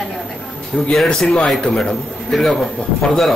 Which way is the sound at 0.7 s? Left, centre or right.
Left.